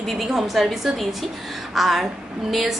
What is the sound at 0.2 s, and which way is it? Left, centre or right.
A woman's voice, centre.